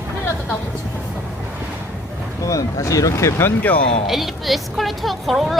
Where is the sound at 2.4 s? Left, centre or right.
Left.